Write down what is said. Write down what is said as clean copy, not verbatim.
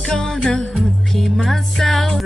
Gonna pee myself.